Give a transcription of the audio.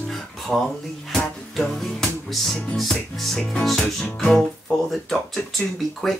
Polly had a dolly who was sick, sick, sick, so she called for the doctor to be quick.